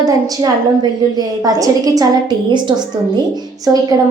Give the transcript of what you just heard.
దంచిన అల్లం వెల్లుల్లి పచ్చడికి చాలా టేస్ట్ వస్తుంది. సో ఇక్కడ.